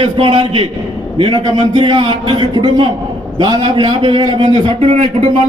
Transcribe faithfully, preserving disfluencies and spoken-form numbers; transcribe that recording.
చేసుకోవడానికి నేను ఒక మంత్రిగా ఆర్టీసీ కుటుంబం దాదాపు యాభై వేల మంది సభ్యులు కుటుంబాల్లో.